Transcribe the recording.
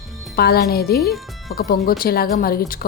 పాలు అనేది ఒక పొంగొచ్చేలాగా మరిగించుకో.